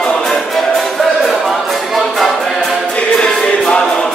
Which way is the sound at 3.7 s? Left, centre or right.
Left.